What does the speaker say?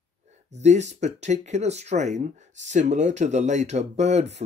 This particular strain, similar to the later bird flu,